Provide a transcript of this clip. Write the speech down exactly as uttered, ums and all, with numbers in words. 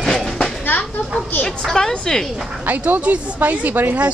나 떡볶이. It's spicy. I told you it's spicy, but it has.